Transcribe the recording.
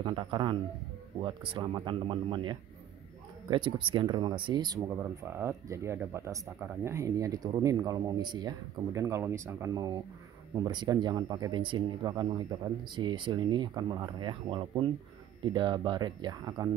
Dengan takaran buat keselamatan teman-teman ya. Oke, cukup sekian, terima kasih, semoga bermanfaat. Jadi ada batas takarannya, ini yang diturunin kalau mau ngisi ya. Kemudian kalau misalkan mau membersihkan jangan pakai bensin, itu akan mengakibatkan si seal ini akan melar ya, walaupun tidak baret ya, akan.